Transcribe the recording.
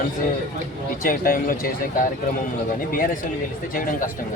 ఇచ్చే టైంలో చేసే కార్యక్రమంలో కానీ బీఆర్ఎస్ వాళ్ళు గెలిస్తే చేయడం కష్టం.